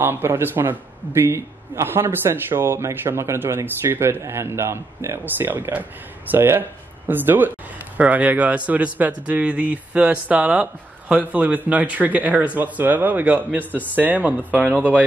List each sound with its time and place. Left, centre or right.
0.0 s a man's voice: right